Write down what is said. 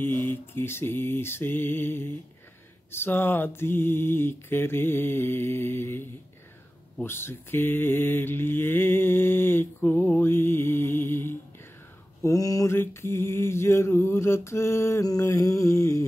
किसी से शादी करे, उसके लिए कोई उम्र की ज़रूरत नहीं।